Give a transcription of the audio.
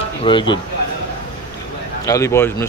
Very good. Alibhoy is